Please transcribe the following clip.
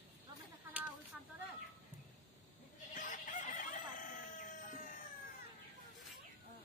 रमेश खाना हुई खान रे।